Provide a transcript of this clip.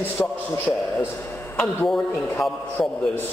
stocks and shares and draw an income from those.